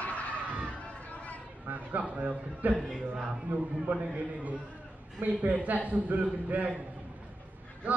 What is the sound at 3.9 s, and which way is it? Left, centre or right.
Speech, right.